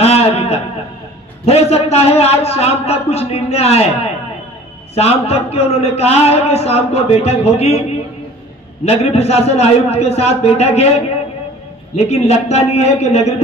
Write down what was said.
अभी तक। हो सकता है आज शाम तक कुछ निर्णय आए। शाम तक के उन्होंने कहा है कि शाम को बैठक होगी, नगरीय प्रशासन आयुक्त के साथ बैठक है, लेकिन लगता नहीं है कि नगरीय।